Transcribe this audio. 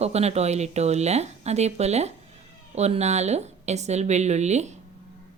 Coconut oil ಇಟ್ಟು ಉಲ್ಲೆ. ಅದೇ ಪೋಲೆ ಒಂದು 4 ಎಸಲ್ ಬೆಳ್ಳುಳ್ಳಿ.